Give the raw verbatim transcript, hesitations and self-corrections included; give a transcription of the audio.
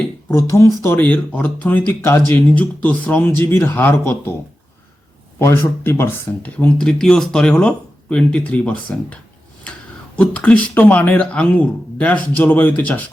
প্রথম স্তরের অর্থনৈতিক কাজে নিযুক্ত শ্রমজীবীর হার কত? পঁয়ষট্টি পার্সেন্ট এবং তৃতীয় স্তরে হলো twenty three percent. উৎকৃষ্ট মানের আঙুর ড্যাশ জলবায়ুতে চাষ।